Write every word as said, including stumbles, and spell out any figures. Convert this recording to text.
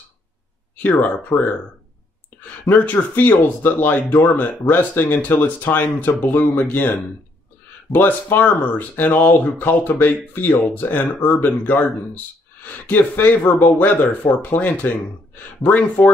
Hear our prayer. Nurture fields that lie dormant, resting until it's time to bloom again. Bless farmers and all who cultivate fields and urban gardens. Give favorable weather for planting. Bring forth